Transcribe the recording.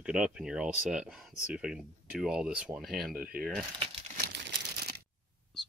Hook it up and you're all set. Let's see if I can do all this one-handed here.